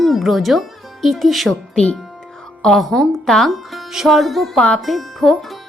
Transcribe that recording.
ব্রজ ইতি শক্তি। অহং তাং সর্বপাপেভ্য।